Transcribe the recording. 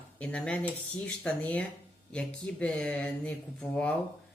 І на мене всі штани, які би не купував,